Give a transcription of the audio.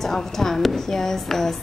Of time, here's the